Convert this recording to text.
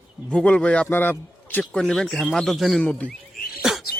ভূগোল বই আপনারা চেক করে নেবেন, হ্যাঁ মাধবজানি নদী।